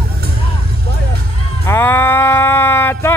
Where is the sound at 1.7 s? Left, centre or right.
Centre.